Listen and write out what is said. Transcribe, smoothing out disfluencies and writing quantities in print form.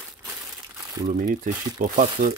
Cu luminițe și pe față.